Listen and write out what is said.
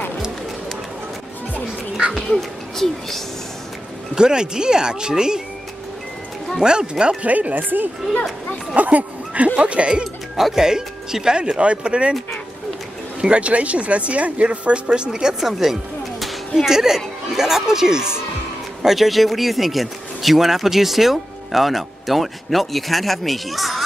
Apple juice. Good idea, actually. Well played, Lessie. Look, Lessie. Oh, okay, okay. She found it. All right, put it in. Congratulations, Lessia. You're the first person to get something. You did it. You got apple juice. All right, JJ, what are you thinking? Do you want apple juice too? Oh, no. Don't. No, you can't have mateys.